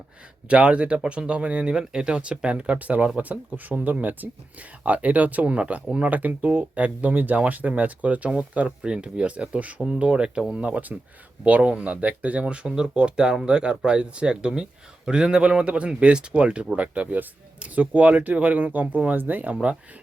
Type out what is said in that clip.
যার যেটা পছন্দ হবে নিয়ে নেবেন। এটা হচ্ছে প্যান্ট কাট সালোয়ার পাচ্ছেন, খুব সুন্দর ম্যাচিং। আর এটা হচ্ছে ওড়নাটা, ওড়নাটা কিন্তু একদমই জামার সাথে ম্যাচ করে চমৎকার প্রিন্ট ভিউয়ার্স। এত সুন্দর একটা ওড়না পাচ্ছেন, বড় ওড়না, দেখতে যেমন সুন্দর পরতে আরামদায়ক। আর প্রাইস দিচ্ছে একদমই রিজনেবলের মধ্যে পাচ্ছেন বেস্ট কোয়ালিটির প্রোডাক্টটা ভিউয়ার্স। সো কোয়ালিটির ব্যাপারে কোনো কম্প্রোমাইজ নেই। আমরা।